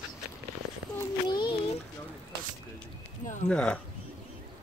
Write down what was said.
Me. No.